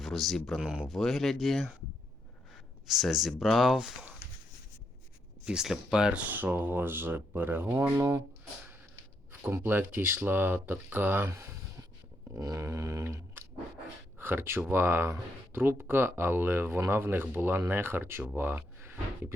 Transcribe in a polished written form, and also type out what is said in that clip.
В розібраному вигляді. Все зібрав. Після першого ж перегону в комплекті йшла така харчова трубка, але вона в них була не харчова. І